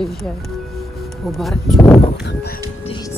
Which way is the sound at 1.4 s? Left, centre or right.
Centre.